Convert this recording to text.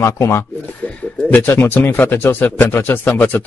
Acum. Deci mulțumim, frate Joseph, pentru această învățătură.